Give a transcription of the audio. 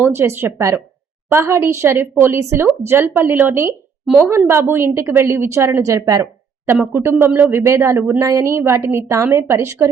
Phone చేసి చెప్పారు. పహాడీ షరీఫ్ పోలీసులు జల్పల్లిలోని మోహన్ బాబు ఇంటికి వెళ్లి విచారణ జరిపారు. తమ కుటుంబంలో విభేదాలు ఉన్నాయని వాటిని తామే